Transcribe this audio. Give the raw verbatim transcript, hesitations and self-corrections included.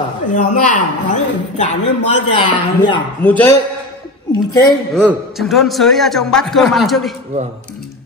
Mà chả nên má già nhỉ. Mù chế. Mù chế. Ừ. Trưởng thôn xới ra cho ông bát cơm ăn trước đi. Vâng.